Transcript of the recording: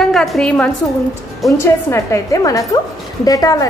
విధంగా 3 మంత్స్ ఉంచేసినట్టయితే మనకు డెటాల్.